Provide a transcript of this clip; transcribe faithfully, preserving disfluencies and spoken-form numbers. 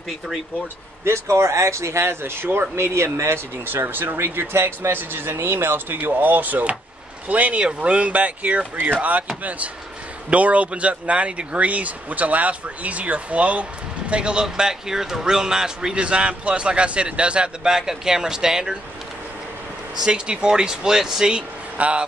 P three ports. This car actually has a short media messaging service. It'll read your text messages and emails to you also. Plenty of room back here for your occupants. Door opens up ninety degrees, which allows for easier flow. Take a look back here at the real nice redesign. Plus, like I said, it does have the backup camera standard. sixty forty split seat. Uh,